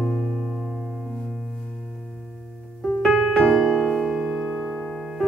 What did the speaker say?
(no speech)